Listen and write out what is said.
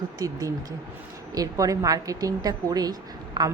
চতুর্থীর দিনকে। এরপরে মার্কেটিংটা করেই।